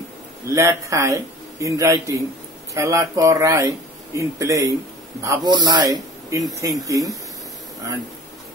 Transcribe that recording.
লেখায়, in writing, খেলা করায়, ইন প্লেয়িং, ভাবনায়, ইন থিঙ্কিং।